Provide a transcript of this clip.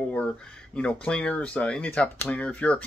For, you know, cleaners, any type of cleaner. If you're a